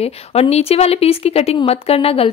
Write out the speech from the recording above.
और नीचे वाले पीस की कटिंग मत करना, गलती।